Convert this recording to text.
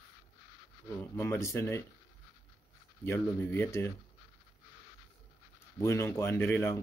Ko Mamadi Sene Jallo mi wiyetee. Buy non ko anndiri lan.